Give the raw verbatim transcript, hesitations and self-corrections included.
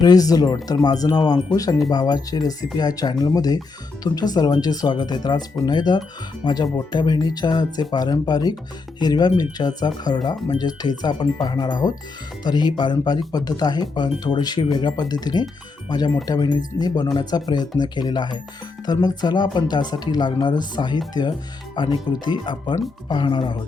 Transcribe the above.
Praise the Lord. तर माझं नाव अंकुश आणि भावाची रेसिपी या चॅनलमध्ये तुमच्या सर्वांचे स्वागत आहे. तर आज पुन्हा एकदा माझ्या मोठ्या बहिणीच्या हातचे पारंपरिक हिरव्या मिरच्याचा खरडा म्हणजे ठेचा आपण पाहणार आहोत. तर ही पारंपरिक पद्धत आहे, पण थोडीशी वेगळ्या पद्धतीने माझ्या मोठ्या बहिणीने बनवण्याचा प्रयत्न केलेला आहे. तर मग चला, आपण त्यासाठी लागणारं साहित्य आणि कृती आपण पाहणार आहोत.